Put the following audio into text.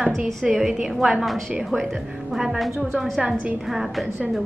相机是有一点外貌协会的，我还蛮注重相机它本身的。